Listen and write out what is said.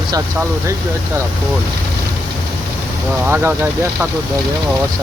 વરસાદ ચાલુ થઈ ગયો અત્યારે ફૂલ. આગળ કાંઈ દેખાતું જ નથી એવો વરસાદ.